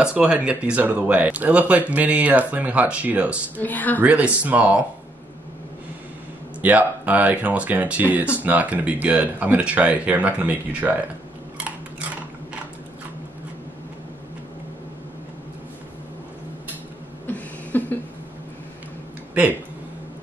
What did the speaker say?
Let's go ahead and get these out of the way. They look like mini Flaming Hot Cheetos. Yeah. Really small. Yeah, I can almost guarantee it's not going to be good. I'm going to try it here. I'm not going to make you try it. Babe.